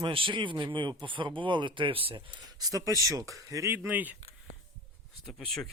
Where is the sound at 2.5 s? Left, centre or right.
Right.